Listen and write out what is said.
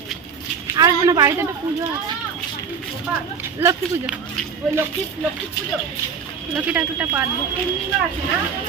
আসবো না, বাড়িতে একটা পুজো আছে, লক্ষ্মী পুজো। ওই লক্ষ্মী পুজো, লক্ষ্মী ঠাকুরটা পাতবো। পূর্ণিমা আছে না?